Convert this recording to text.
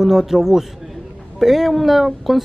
Otro bus. Es una